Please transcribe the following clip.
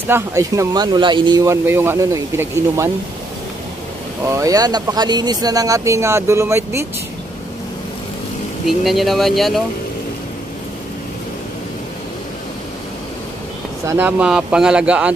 Na, ayun naman, wala, iniwan mo yung ano, no, yung pinag-inuman. O, ayan, napakalinis na ng ating Dolomite Beach. Tingnan nyo naman yan, no. Sana mapangalagaan.